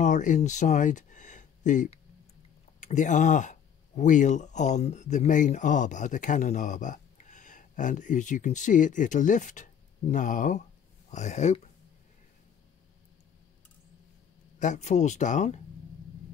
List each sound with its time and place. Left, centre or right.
0.0 s speech: left
14.6 s speech: left